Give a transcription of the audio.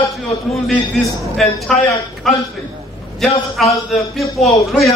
To lead this entire country, just as the people of Luhya.